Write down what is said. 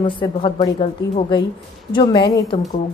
मुझसे बहुत बड़ी गलती हो गई जो मैंने तुमको।